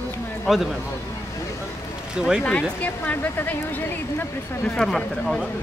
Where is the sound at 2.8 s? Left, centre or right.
Centre.